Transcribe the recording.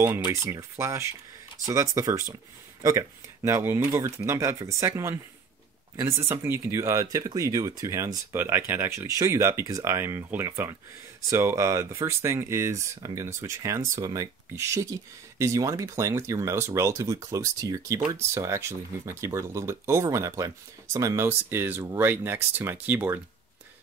And wasting your flash. So that's the first one. Okay, now we'll move over to the numpad for the second one. And this is something you can do. Typically you do it with two hands, but I can't actually show you that because I'm holding a phone. So the first thing is, I'm going to switch hands so it might be shaky, is you want to be playing with your mouse relatively close to your keyboard. So I actually move my keyboard a little bit over when I play. So my mouse is right next to my keyboard.